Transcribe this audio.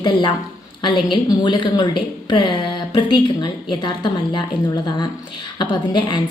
ഇതെല്ലാം അല്ലെങ്കിൽ മൂലകങ്ങളുടെ പ്രതീകങ്ങൾ യഥാർത്ഥമല്ല എന്നുള്ളതാണ്. അപ്പോൾ അതിന്റെ.